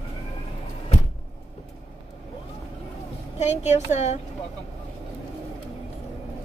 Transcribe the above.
Thank you, sir. Welcome.